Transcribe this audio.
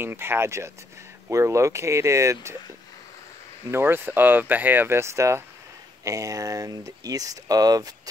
Paget. We're located north of Bahia Vista and east of